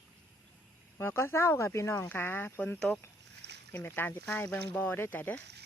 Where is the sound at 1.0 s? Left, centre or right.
Left.